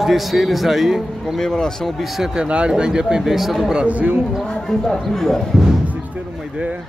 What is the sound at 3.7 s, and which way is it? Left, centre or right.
Speech, right.